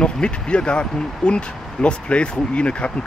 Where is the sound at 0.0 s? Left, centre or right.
Left.